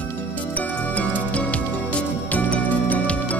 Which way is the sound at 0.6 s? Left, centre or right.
Left.